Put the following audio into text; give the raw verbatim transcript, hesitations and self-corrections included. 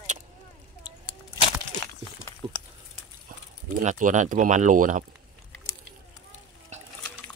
โอ้น่าตัวน่าจะประมาณโลนะครับ